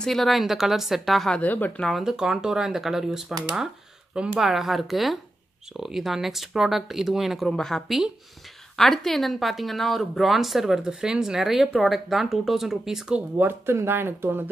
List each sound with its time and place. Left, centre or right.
0.0 s speech: centre
1.3 s speech: left
1.9 s a woman's voice: centre
13.4 s speech: right